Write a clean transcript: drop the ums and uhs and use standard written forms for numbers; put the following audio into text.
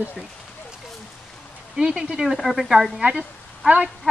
Industry. Anything to do with urban gardening. I like to